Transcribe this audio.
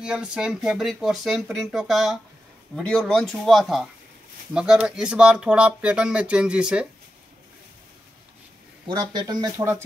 Same fabric और same प्रिंटों का video launch हुआ था, मगर इस बार थोड़ा पैटर्न में चेंजेस है, पूरा पैटर्न में थोड़ा।